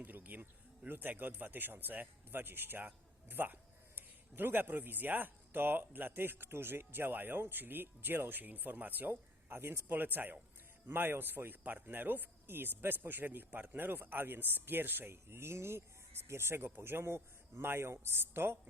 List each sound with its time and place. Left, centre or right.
0.0 s speech: right
9.9 s speech: right